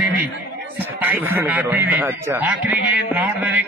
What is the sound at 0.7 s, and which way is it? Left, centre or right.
A man's voice, centre.